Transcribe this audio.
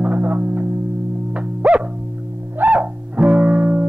(no speech)